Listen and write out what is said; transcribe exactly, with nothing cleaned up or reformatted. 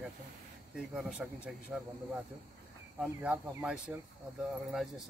थियौँ, केही गर्न सकिन्छ कि सर भन्नुभएको थियो। On behalf of myself, of the organization.